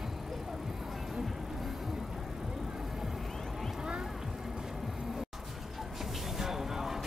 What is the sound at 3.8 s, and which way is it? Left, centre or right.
Vehicle, right.